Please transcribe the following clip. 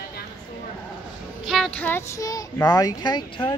Can I touch it? No, you can't touch.